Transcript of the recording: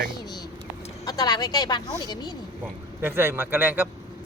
นี่นี่เอาตลาดใกล้ๆบ้านเฮานี่ก็มีนี่ อยากใส่หมากกะแรงกับ